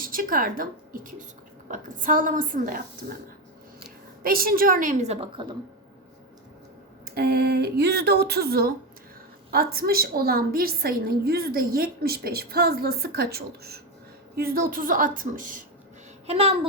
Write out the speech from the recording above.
Çıkardım 240. Bakın sağlamasını da yaptım hemen. Beşinci örneğimize bakalım. %30'u 60 olan bir sayının %75 fazlası kaç olur? %30'u 60. Hemen.